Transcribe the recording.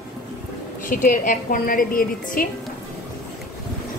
শিটের এক কর্নারে দিয়ে দিচ্ছি।